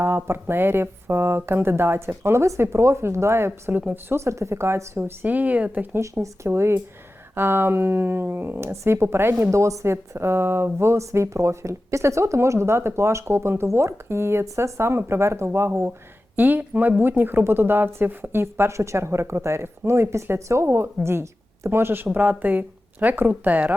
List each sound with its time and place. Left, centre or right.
0.0 s speech: right
5.3 s speech: right
5.9 s speech: right
9.4 s speech: right
16.3 s speech: right